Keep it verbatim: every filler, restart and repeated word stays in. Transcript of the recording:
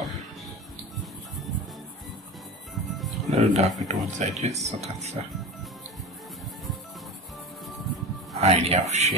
A little darker towards the edges, so that's the idea of shade.